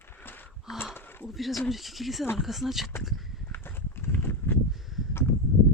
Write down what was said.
Ah, o biraz önceki kilisenin arkasına çıktık.